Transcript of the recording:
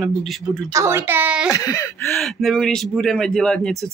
Nebo když budu dělat. Ahojte! Nebo když budeme dělat něco,